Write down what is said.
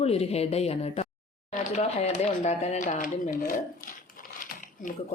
ഒരു hair dye ആണ് കേട്ടോ. Natural hair dye ഉണ്ടാക്കാനായിട്ട് ആദ്യം വേണ്ടത് നമുക്ക്.